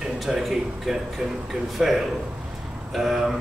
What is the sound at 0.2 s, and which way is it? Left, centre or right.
Speech, centre.